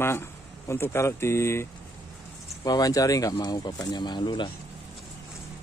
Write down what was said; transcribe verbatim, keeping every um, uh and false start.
Untuk kalau di wawancari nggak mau, bapaknya malu lah.